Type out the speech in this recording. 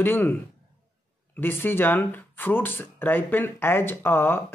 During this season, fruits ripen as a